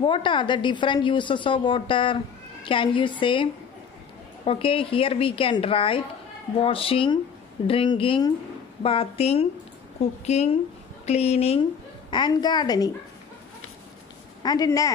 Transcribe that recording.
What are the different uses of water? Can you say? Okay, here we can write washing, drinking, bathing, cooking, cleaning and gardening. And next.